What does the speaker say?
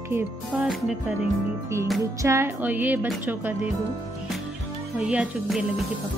के बाद में करेंगे, पियेंगे चाय। और ये बच्चों का देखो, और ये आ चुकी है लवी के पापा।